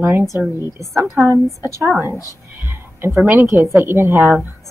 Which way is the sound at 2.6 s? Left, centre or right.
Right.